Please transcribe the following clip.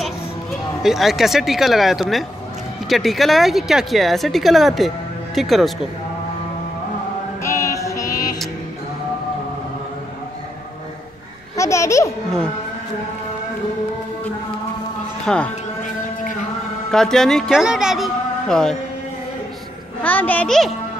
कैसे टीका लगाया तुमने? क्या टीका लगाया कि क्या किया है? ऐसे टीका लगाते? ठीक करो उसको। हाँ डैडी। हाँ हाँ कात्यायनी क्या? Hello daddy. हाँ हाँ डैडी।